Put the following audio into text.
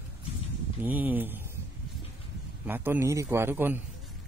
นี่ มาต้นนี้ดีกว่าทุกคน